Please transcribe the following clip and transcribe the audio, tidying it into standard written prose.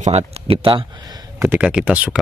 Manfaat kita ketika kita suka.